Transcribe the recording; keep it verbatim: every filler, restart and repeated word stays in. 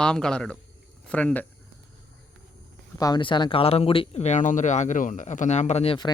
Warm കളറിടും front. അപ്പോൾ അവന് ശകലം കളറും കൂടി വേണമെന്നൊരു ആഗ്രഹമുണ്ട്. അപ്പോൾ ഞാൻ പറഞ്ഞ്.